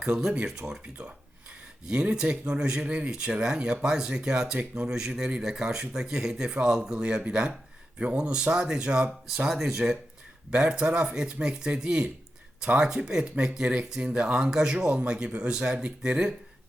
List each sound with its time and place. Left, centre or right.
0.0 s speech: centre